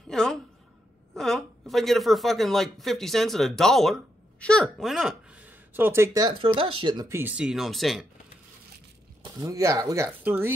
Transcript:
You know, if I can get it for fucking like 50 cents at a dollar, sure, why not? So I'll take that and throw that shit in the PC, you know what I'm saying? We got three.